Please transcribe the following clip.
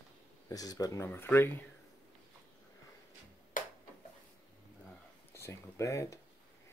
This is bedroom number 3. Single bed.